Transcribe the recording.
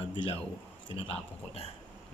Bilao, tinatapon ko na.